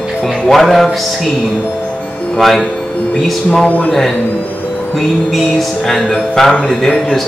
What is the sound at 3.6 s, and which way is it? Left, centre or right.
Speech, left.